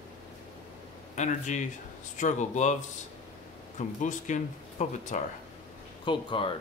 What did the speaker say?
Energy, Struggle Gloves, Combusken, Pupitar. Code card.